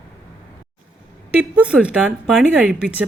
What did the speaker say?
ടിപ്പു സുൽത്താൻ പണി കഴിപ്പിച്ച